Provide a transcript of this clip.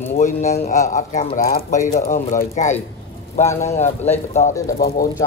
មួយនឹងអត់កាមេរ៉ា3 190បាទហ្នឹងលេខបន្តទៀតដែលបងប្អូនច